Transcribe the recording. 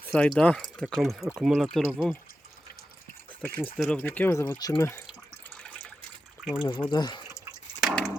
Sajda, taką akumulatorową z takim sterownikiem. Zobaczymy. Mamy wodę.